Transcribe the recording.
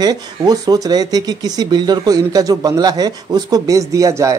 वो सोच रहे थे कि किसी बिल्डर को इनका जो बंगला है उसको बेच दिया जाए।